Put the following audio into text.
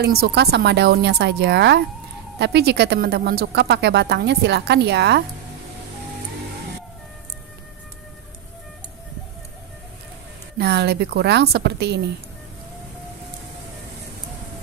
Paling suka sama daunnya saja, tapi jika teman-teman suka pakai batangnya silahkan ya. Nah, lebih kurang seperti ini.